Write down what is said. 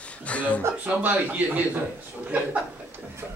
You know, somebody get his ass, okay?